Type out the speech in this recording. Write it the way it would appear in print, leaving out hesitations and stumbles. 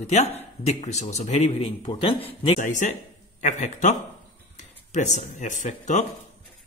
তেতিয়া ডিক্ৰিজ হ'ব। So very very important. Next আহিছে effect of pressure, effect of.